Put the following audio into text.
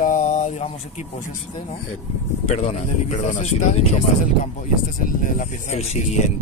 Digamos, equipo es este, ¿no? Perdona, si lo he dicho mal. Este es el campo y este es el de la pista. El siguiente.